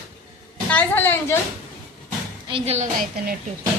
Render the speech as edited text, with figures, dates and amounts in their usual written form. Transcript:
काय झालं एंजल? एंजलला जायचं नाही ट्युशन.